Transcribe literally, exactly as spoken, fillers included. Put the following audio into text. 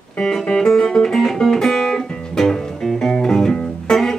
(no speech)